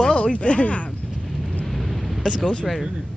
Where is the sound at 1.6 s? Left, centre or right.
Centre.